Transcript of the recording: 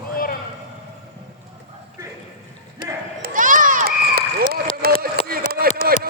Добре, молодці, давай, давай, давай.